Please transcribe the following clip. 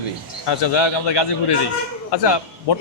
আচ্ছা, যাই হোক, আমাদের গাজীপুরেরই। আচ্ছা।